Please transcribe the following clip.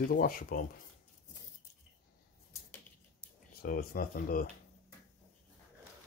The washer pump. So it's nothing to.